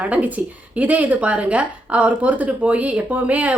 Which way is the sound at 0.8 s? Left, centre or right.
Right.